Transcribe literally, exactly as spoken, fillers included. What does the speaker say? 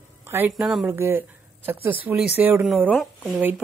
ஆயிட்டுனா நம்மளுக்கு சக்ஸஸ்ஃபுல்லி சேவ்டுன்னு வரும். கொஞ்சம் வெயிட்.